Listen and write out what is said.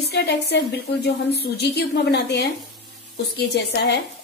इसका टेक्सचर बिल्कुल जो हम सूजी की उपमा बनाते हैं उसके जैसा है।